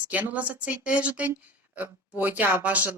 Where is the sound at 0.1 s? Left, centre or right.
Centre.